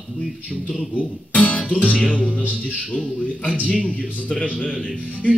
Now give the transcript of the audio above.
Мы в чем другом. Друзья у нас дешевые, а деньги задрожали. И